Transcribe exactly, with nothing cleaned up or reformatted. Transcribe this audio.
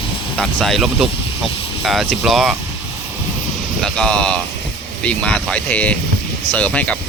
ตักใส่รถบรรทุกหกสิบล้อ แล้วก็ วิ่งมาถอยเทเสิร์ฟให้กับ